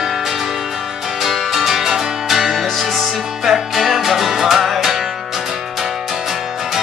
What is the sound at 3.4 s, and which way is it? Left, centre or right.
Music, centre.